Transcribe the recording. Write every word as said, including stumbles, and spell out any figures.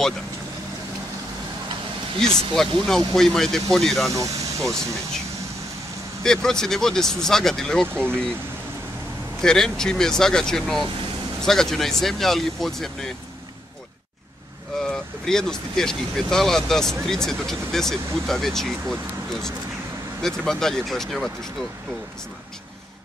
Voda iz laguna u kojima je deponirano to smeće. Te procjedne vode su zagadile okolni teren, čime je zagađeno, zagađena i zemlja, ali i podzemne vode. E, vrijednosti teških metala da su trideset do četrdeset puta veći od dozvoljenih. Ne trebam dalje pojašnjavati što to znači.